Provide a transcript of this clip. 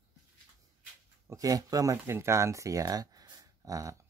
โอเค เพื่อมันเป็นการเสีย